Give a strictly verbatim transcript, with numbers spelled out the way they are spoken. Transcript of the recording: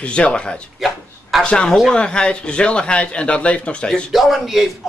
Gezelligheid. Ja. Saamhorigheid, gezelligheid en dat leeft nog steeds. De Dollen die heeft.